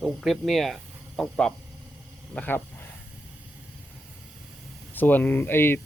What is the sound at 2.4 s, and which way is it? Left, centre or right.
Speech, centre.